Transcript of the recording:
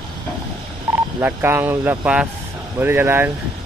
Belakang lepas, boleh jalan.